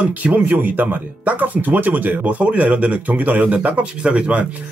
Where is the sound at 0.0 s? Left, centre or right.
Right.